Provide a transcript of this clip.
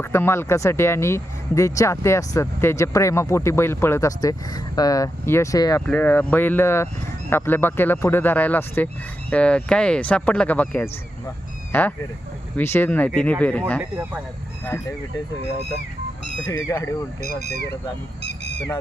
फक्त मालकासाठी आणि जे चाहते असतात त्याच्या प्रेमापोटी बैल पळत असते. यश आहे आपल्या बैल आपल्या बाक्याला पुढे धरायला असते. काय आहे, सापडला का बाक्या आज? हा, विषयच नाही, तिन्ही फेरे हा. गाड्या बिट्या सगळे आता सगळे गाडी उलटे चालते करत आम्ही पण.